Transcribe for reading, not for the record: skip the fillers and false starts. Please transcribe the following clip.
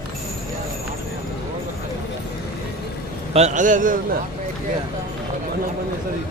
అదే అదే అదే.